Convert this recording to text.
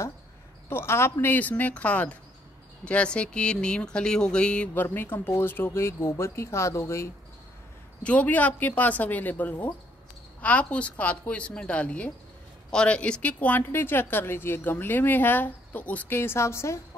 तो आपने इसमें खाद जैसे कि नीम खली हो गई, वर्मी कंपोस्ट हो गई, गोबर की खाद हो गई, जो भी आपके पास अवेलेबल हो आप उस खाद को इसमें डालिए और इसकी क्वांटिटी चेक कर लीजिए। गमले में है तो उसके हिसाब से।